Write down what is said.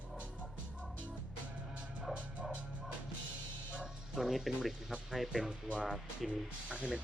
ตัวนี้เป็น brick นะครับ ให้เป็นตัว pin ให้เป็น